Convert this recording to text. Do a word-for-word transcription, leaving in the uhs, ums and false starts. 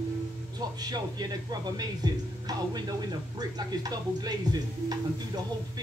Top shelf, yeah, the grub amazing. Cut a window in the brick like it's double glazing. And do the whole thing.